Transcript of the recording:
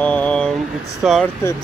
It started